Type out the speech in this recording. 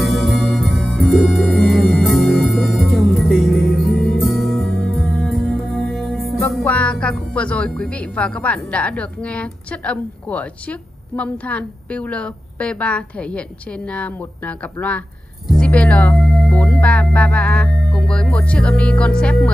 Chúc em hạnh phúc trong tình duyên. Vâng, qua ca khúc vừa rồi, quý vị và các bạn đã được nghe chất âm của chiếc mâm than Piller P3 thể hiện trên một cặp loa JBL 4333A cùng với một chiếc âm ly Concept.